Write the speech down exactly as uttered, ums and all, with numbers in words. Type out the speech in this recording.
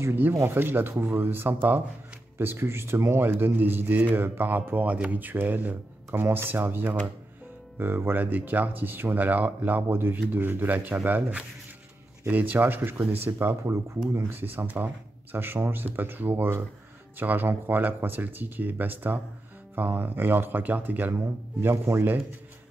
Du livre, en fait, je la trouve sympa parce que justement, elle donne des idées par rapport à des rituels, comment se servir euh, voilà, des cartes. Ici, on a l'arbre de vie de, de la Kabbale. Et les tirages que je connaissais pas pour le coup, donc c'est sympa. Ça change, c'est pas toujours euh, tirage en croix, la croix celtique et basta. Enfin, et en trois cartes également, bien qu'on l'ait.